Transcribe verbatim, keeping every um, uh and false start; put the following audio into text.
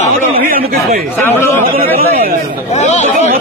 નહીં યાર મુકેશભાઈ. સાંભળો.